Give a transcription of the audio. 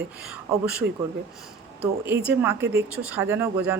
অবশ্যই করবে। তো এই যে মাকে দেখছো সাজানো গোজানো।